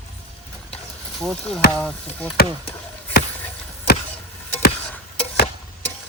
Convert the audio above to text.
প্রচুর হাওয়া হচ্ছে, প্রচুর।